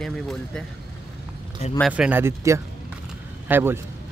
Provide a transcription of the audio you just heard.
मी बोलते and my friend Aditya, हाय बोल.